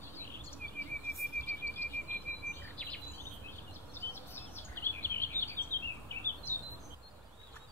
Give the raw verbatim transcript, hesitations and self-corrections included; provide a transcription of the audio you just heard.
(no speech)